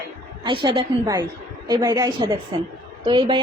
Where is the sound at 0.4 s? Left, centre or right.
Centre.